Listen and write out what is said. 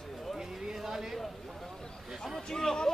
10 y 10, dale. Vamos, chino, vamos.